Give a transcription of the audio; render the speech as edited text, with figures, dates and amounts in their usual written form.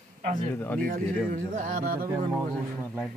यो त अलिक धेरै हुन्छ। आधा आधा पो गर्नुपर्छ। लाइट।